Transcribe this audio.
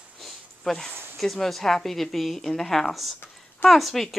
But Gizmo's happy to be in the house. Huh, sweet girl?